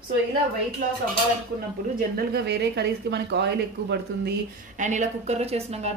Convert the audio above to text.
So ఇలా weight loss అవ్వాలనుకున్నప్పుడు జనరల్గా వేరే కర్రీస్కి మనకి ఆయిల్ ఎక్కువ పడుతుంది, అండ్ ఇలా కుక్కర్లో చేస్తున్నాం కాబట్టి.